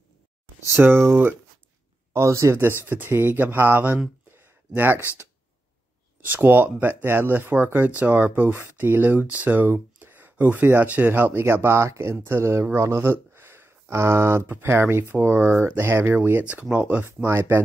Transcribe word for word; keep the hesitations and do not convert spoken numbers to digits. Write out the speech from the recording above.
So obviously of this fatigue I'm having, next squat and deadlift workouts are both deloads, so hopefully that should help me get back into the run of it and prepare me for the heavier weights coming up with my bench.